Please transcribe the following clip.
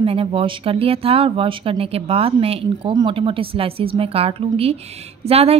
मैंने वॉश कर लिया था और वॉश करने के बाद मैं इनको मोटे मोटे स्लाइसेस में काट लूँगी। ज़्यादा।